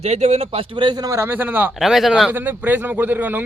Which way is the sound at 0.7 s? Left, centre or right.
Right.